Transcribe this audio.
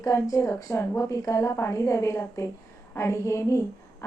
पिकांचे रक्षण व पिकाला पाणी द्यावे लागते आणि हे मी.